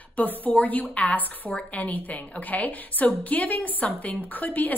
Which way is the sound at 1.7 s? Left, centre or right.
Left.